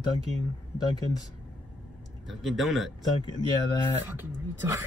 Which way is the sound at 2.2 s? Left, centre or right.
Centre.